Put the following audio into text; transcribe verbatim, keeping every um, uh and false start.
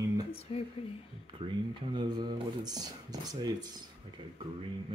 It's very pretty. Green kind of, uh, what is, what does it say? It's like a green.